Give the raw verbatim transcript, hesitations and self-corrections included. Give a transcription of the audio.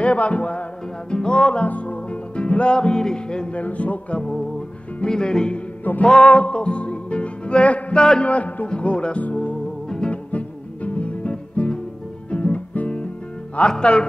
Va guardando la sombra la Virgen del Socavón, minerito Potosí, de estaño es tu corazón. Hasta el